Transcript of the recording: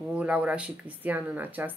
Laura și Cristian în această